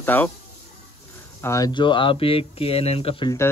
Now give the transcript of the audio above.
बताओ। जो आप ये KNN का फ़िल्टर।